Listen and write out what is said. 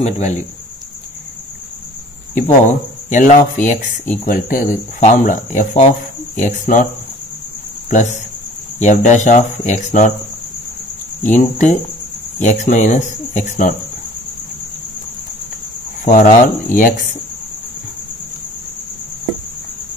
Value. இப்போது L of x equal to அது formula f of x naught plus f dash of x naught into x minus x naught for all x.